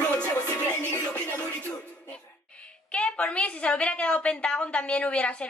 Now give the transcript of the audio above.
Que por mí, si se lo hubiera quedado Pentagon también hubiera servido.